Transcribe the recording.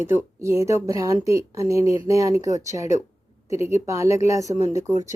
ఏదో భ్రాంతి అనే నిర్ణయానికి వచ్చాడు. తిరిగి పాల గ్లాసు ముందు.